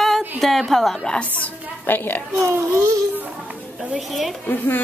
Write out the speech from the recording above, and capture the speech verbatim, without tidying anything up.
De palabras. Right here. Over here? Mm-hmm.